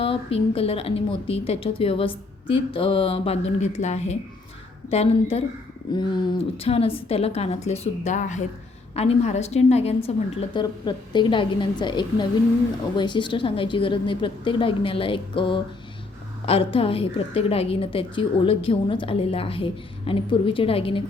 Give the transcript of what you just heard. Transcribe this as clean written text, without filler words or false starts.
Pink colour आणि मोती त्याच्यात व्यवस्थित बांधून घेतला आहे. त्यानंतर छान असं त्याला कानातलेसुद्धा आहेत. आणि महाराष्ट्रीयन दागिन्यांचं म्हटलं तर प्रत्येक दागिन्यांचा एक नवीन वैशिष्ट्य सांगायची गरज नाही. प्रत्येक दागिन्याला एक अर्थ आहे. प्रत्येक दागिना त्याची ओळख घेऊनच आलेला आहे. आणि पूर्वीचे दागिने.